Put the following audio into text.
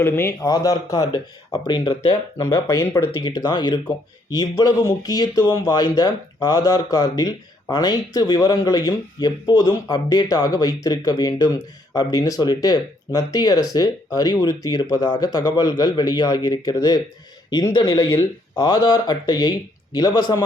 Aadhaar card அப்படின்றத நம்ம பயன்படுத்திக்கிட்டு தான் இருக்கோம். இவ்வளவு முக்கியத்துவம் வாய்ந்த ஆதார் கார்டில் அனைத்து விவரங்களையும் எப்போதும் அப்டேட்டாக வைத்திருக்க வேண்டும் அப்படின்னு சொல்லிட்டு மத்திய அரசு அறிவுறுத்தி இருப்பதாக தகவல்கள் வெளியாகியிருக்கிறது. இந்த நிலையில் ஆதார் அட்டையை இலவசமாக.